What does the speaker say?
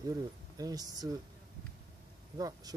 よる演出が。